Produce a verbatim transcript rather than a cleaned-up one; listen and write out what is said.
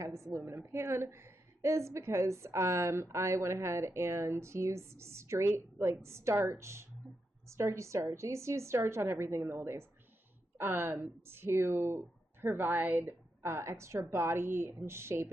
Have this aluminum pan is because um, I went ahead and used straight like starch, starchy starch. I used to use starch on everything in the old days um, to provide uh, extra body and shape.